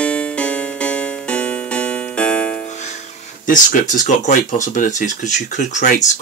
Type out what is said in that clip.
This script has got great possibilities because you could create